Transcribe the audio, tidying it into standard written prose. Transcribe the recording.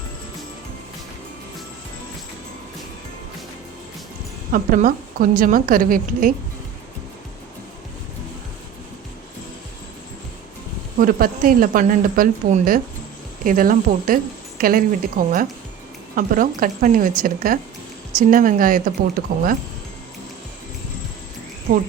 அப்புறமா கொஞ்சமாக கருவேப்பிலை, ஒரு 10 இல்லை 12 பல் பூண்டு, இதெல்லாம் போட்டு கிளறி விட்டுக்கோங்க. அப்புறம் கட் பண்ணி வச்சுருக்க சின்ன வெங்காயத்தை போட்டுக்கோங்க. போட்டு.